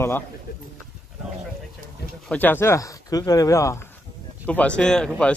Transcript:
Los ua cas xwb, khwv kawg li yog. Kuv pom xwb, kuv pom.